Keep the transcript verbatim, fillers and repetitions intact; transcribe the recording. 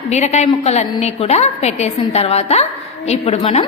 బీరకాయ ముక్కలన్నీ కూడా పెట్టేసిన తర్వాత ఇప్పుడు మనం.